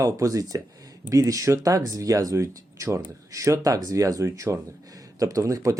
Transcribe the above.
Позиція. Білі що так зв'язують чорних, що так зв'язують чорних. Тобто в них.